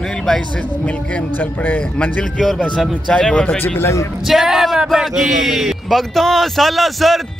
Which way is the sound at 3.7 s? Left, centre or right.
Left.